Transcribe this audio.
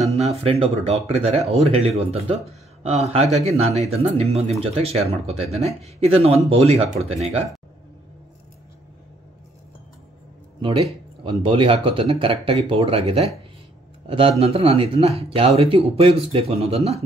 ನನ್ನ ಫ್ರೆಂಡ್ ಒಬ್ಬರು ಡಾಕ್ಟ್ರ್ ಇದ್ದಾರೆ, ಅವ್ರು ಹೇಳಿರುವಂಥದ್ದು. ಹಾಗಾಗಿ ನಾನು ಇದನ್ನು ನಿಮ್ಮ ಜೊತೆಗೆ ಶೇರ್ ಮಾಡ್ಕೋತಾ ಇದ್ದೇನೆ. ಇದನ್ನು ಒಂದು ಬೌಲಿಗೆ ಹಾಕ್ಕೊಳ್ತೇನೆ. ಈಗ ನೋಡಿ, ಒಂದು ಬೌಲಿಗೆ ಹಾಕೋತೇನೆ, ಕರೆಕ್ಟಾಗಿ ಪೌಡ್ರ್ ಆಗಿದೆ. ಅದಾದ ನಂತರ ನಾನು ಇದನ್ನು ಯಾವ ರೀತಿ ಉಪಯೋಗಿಸಬೇಕು ಅನ್ನೋದನ್ನು.